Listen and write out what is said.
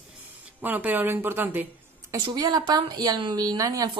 Bueno, pero lo importante, subí a la Pam y al Nani al